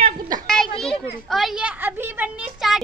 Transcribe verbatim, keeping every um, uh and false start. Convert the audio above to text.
और ये अभी बननी स्टार्ट।